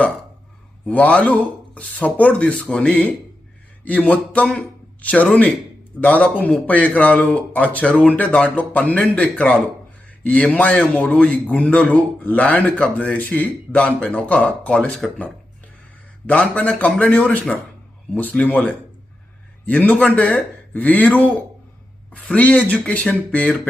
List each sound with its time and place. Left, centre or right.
0.9 s a man's voice: left
16.2 s a man's voice: left